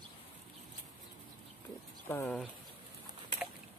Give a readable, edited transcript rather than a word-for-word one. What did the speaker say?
Kita.